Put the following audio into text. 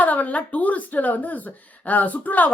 டூரிஸ்ட்ல வந்து சுற்றுலா.